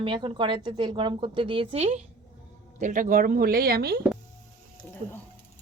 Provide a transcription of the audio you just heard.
আমি এখন কড়াইতে তেল গরম করতে দিয়েছি। তেলটা গরম হলেই আমি।